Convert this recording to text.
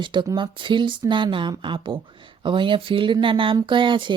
કોષ્ટકમાં ફિલ્ડ્સના નામ આપો. હવે અહીંયા ફિલ્ડના નામ કયા છે?